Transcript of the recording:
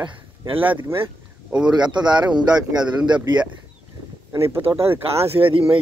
எல்லாத்துக்குமே ஒவ்வொரு கத்ததாரம் உண்டாக்குங்க அதுலேருந்து அப்படியே. ஆனால் இப்போ தொட்டால் அது காசு அதிகமாக.